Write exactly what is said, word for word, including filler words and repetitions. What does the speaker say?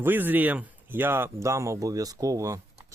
Визріє, я дам обов'язково.